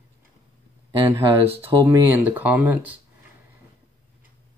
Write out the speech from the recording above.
and has told me in the comments.